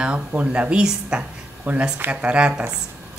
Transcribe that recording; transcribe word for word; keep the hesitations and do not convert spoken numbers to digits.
Con la vista, con las cataratas.